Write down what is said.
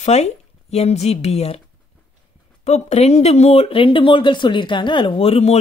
5 MgBr. இப்போ 2 மோல்கள் சொல்லியிருக்காங்க, அதில் ஒரு மோல்.